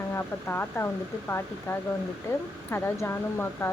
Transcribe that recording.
அப்போ தாத்தா வந்துட்டு பாட்டிக்காக வந்துட்டு, அதாவது ஜானுமாக்காக.